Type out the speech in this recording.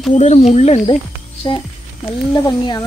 കൂടുതൽ മുള്ളുണ്ട്, പക്ഷെ നല്ല ഭംഗിയാണ്.